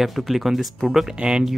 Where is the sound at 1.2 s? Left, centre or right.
Right.